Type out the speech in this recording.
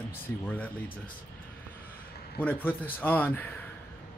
And see where that leads us. When I put this on,